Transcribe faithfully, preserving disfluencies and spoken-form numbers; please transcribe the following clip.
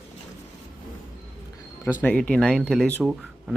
પ્રશ્ન એટી નાઇનથી લઈશું. અને.